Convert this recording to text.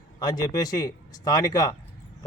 అని చెప్పేసి స్థానిక.